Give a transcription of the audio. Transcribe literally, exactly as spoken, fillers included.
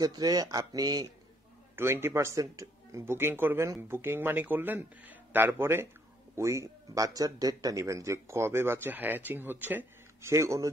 ক্ষেত্রে আপনি twenty percent booking করবেন, বুকিং মানি করলেন, তারপরে ওই বাচ্চার ডেটটা নেবেন যে কবে বাচ্চা হ্যাচিং হচ্ছে সেই অনুযায়ী।